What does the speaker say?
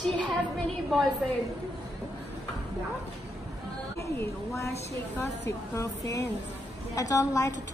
She have many boyfriends. Hey, why she gossip her friends? I don't like to.